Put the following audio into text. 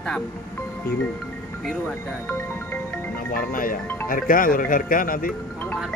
Hitam. Biru. Biru ada. 6 warna ya. Harga nanti? Kalau harga.